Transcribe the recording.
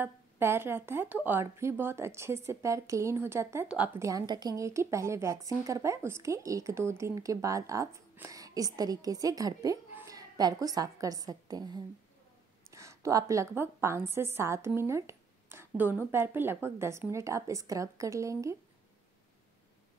पैर रहता है तो और भी बहुत अच्छे से पैर क्लीन हो जाता है। तो आप ध्यान रखेंगे कि पहले वैक्सिंग करवाएं, उसके 1-2 दिन के बाद आप इस तरीके से घर पे पैर को साफ कर सकते हैं। तो आप लगभग 5 से 7 मिनट दोनों पैर पे लगभग 10 मिनट आप स्क्रब कर लेंगे।